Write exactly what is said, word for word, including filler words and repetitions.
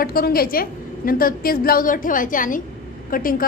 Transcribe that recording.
Cut करून घ्यायचे, नंतर तेच ब्लाऊजवर ठेवायचे आणि कटिंग.